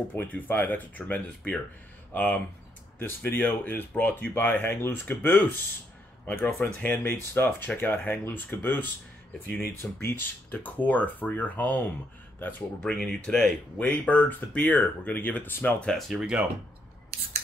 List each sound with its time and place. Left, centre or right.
0.1 s speech: left
12.9 s speech: centre
13.8 s speech: centre
15.9 s speech: centre